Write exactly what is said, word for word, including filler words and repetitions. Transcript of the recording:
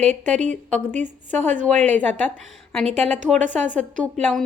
तरी अगदी सहज वळले जातात आणि त्याला थोडंसं असं तूप लावून.